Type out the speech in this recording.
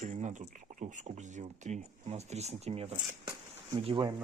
Ширина тут кто сколько сделал? 3. У нас 3 сантиметра. Надеваем.